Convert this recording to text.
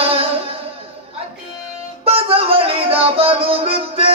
ಬಸವಳಿದ ಬಲು ವೃದ್ಧೆ.